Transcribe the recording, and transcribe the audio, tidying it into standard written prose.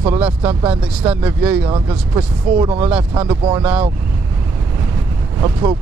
For the left hand bend, extend the view, and I'm going to push forward on the left handlebar now and pull